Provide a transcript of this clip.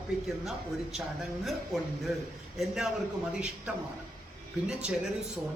അർപ്പിക്കുന്ന ഒരു ചടങ്ങ് ഉണ്ട്. എല്ലാവർക്കും അത് ഇഷ്ടമാണ്. പിന്നെ ചിലർ സ്വർണ്ണ